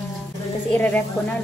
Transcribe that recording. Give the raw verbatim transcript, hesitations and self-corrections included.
Tapos ire-ref ko na.